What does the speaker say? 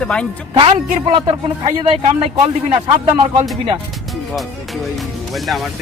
খান কির পোলা, তোর কোনো খাইয়ে দেয় কাম নাই, কল দিবি না, সাবধান, আর কল দিবি না। বস, একটু ওই মোবাইলটা আমার।